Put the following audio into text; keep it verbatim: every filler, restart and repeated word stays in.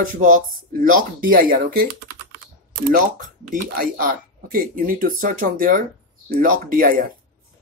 Search box lock dir. Okay, lock dir. Okay, you need to search on there lock dir.